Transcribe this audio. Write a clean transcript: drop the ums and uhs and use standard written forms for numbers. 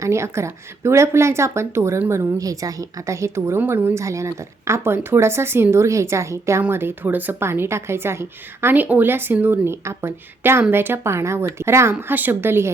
आणि 11 पिवळ्या फुलांचं आपण तोरण बनवून घ्यायचं आहे. आता हे तोरण बनवून झाल्यानंतर आपण थोडासा सिंदूर घ्यायचा आहे, त्यामध्ये थोडंसं पाणी टाकायचं आहे आणि ओल्या सिंदूरने आपण त्या आंब्याच्या पानावरती राम हा शब्द लिहायचा.